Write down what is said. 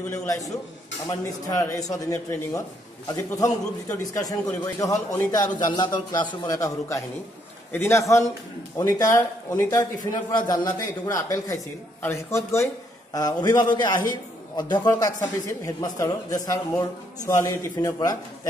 ওলাইছোঁ আমাৰ নিষ্ঠাৰ এই ছদিনীয়া ট্ৰেইনিঙত। আজি প্ৰথম গ্ৰুপ যিটো ডিছকাশ্যন কৰিব, এইটো হ'ল অনিতা আৰু জান্নাতৰ ক্লাছৰুমৰ এটা সৰু কাহিনী। এদিনাখন অনিতাৰ টিফিনৰ পৰা জান্নাতে এটুকুৰা আপেল খাইছিল আৰু শেষত গৈ অভিভাৱকে আহি অধ্যক্ষৰ কাষ চাপিছিল, হেডমাষ্টাৰৰ, যে ছাৰ, মোৰ ছোৱালীৰ টিফিনৰ পৰা।